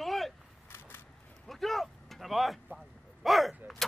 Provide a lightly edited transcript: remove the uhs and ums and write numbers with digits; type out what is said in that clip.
Look up! Stand by. Fire!